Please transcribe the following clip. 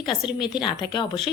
কাসুরি মেথি না থাকে অবশ্যই।